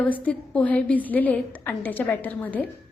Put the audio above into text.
व्यवस्थित पोहे भिजलेले आहेत अंड्याच्या बॅटरमध्ये.